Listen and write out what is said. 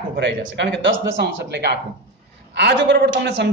ભરાઈ જશે, કારણ કે 10 દશાંશ એટલે કે આખું. આ જો બરોબર તમને સમજ.